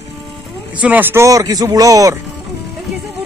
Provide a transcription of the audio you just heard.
কিছু নষ্ট অর, কিছু বুড়ো অর।